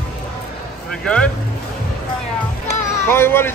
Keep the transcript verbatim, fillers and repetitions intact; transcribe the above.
Is it good? Oh, yeah. Chloe, what did